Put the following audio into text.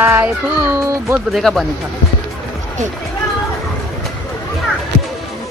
फु बहुत देखा बनी था।